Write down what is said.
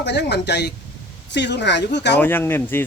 ก็ยังมั่นใจ405อยู่คือเก่า อ๋อยังเน้น